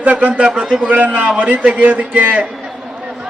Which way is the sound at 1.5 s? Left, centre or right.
Right.